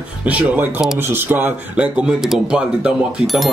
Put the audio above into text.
Make sure to like, comment, subscribe, like, comenta y comparte. Estamos aquí, estamos.